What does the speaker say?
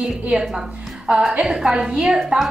Этно. Это колье.